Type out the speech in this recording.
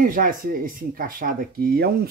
Já esse encaixado aqui é um